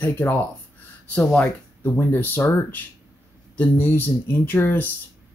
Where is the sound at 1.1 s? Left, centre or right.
Left.